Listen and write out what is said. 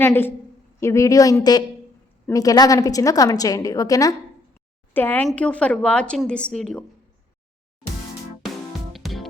అండి, ఈ వీడియో ఇంతే. మీకు ఎలా కనిపించిందో కామెంట్ చేయండి, ఓకేనా? Thank you for watching this video.